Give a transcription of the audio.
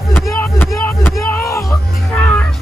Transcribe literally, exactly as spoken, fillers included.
No! No! No!